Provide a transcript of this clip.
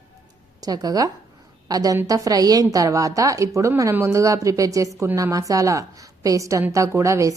చక్కగా అదంతా ఫ్రై అయిన తర్వాత ఇప్పుడు మనం ముందుగా ప్రిపేర్ చేసుకున్న మసాలా పేస్ట్ అంతా కూడా.